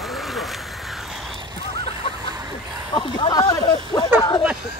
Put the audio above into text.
Oh God!